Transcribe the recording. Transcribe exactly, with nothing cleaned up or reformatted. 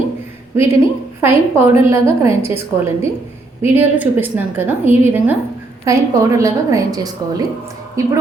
వీటిని fine powder లాగా grind చేసుకోవాలండి. వీడియోలో చూపిస్తున్నాను కదా, ఈ విధంగా ఫైన్ పౌడర్ లాగా గ్రైండ్ చేసుకోవాలి. ఇప్పుడు.